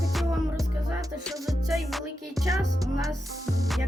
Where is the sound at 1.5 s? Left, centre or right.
Centre.